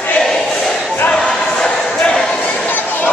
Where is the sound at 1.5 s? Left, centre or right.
Centre.